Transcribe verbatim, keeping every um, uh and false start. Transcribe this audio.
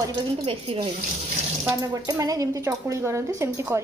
ପରିବା କିନ୍ତୁ ବେଶୀ ରହିବ। ତ ଆମେ ଗୋଟେ ମାନେ ଯେମିତି ଚକୁଳି କରନ୍ତି ସେମିତି।